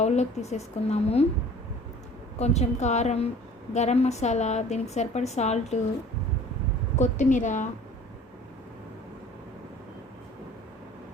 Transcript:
బౌల్లోకి తీసేసుకుందాము. కొంచెం కారం, గరం మసాలా, దీనికి సరిపడ సాల్ట్, కొత్తిమీర.